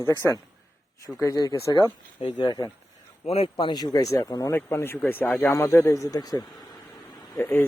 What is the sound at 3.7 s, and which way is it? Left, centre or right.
Speech, left.